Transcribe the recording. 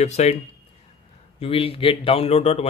Website, you will get download.